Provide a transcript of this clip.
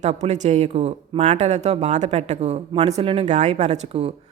తప్పులు చేయకు, మాటలతో బాధ పెట్టకు, మనుషులను గాయపరచకు.